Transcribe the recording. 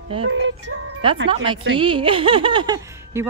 That's not my key. You